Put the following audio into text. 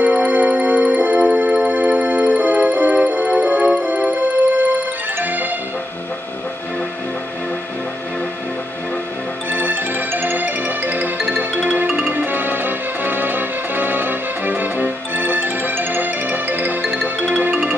(no speech)